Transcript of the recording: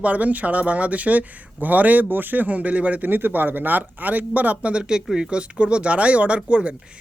পারবেন, সারা বাংলাদেশে ঘরে বসে হোম ডেলিভারিতে নিতে পারবেন। আর আরেকবার আপনাদেরকে একটু রিকোয়েস্ট করব, যারাই অর্ডার করবেন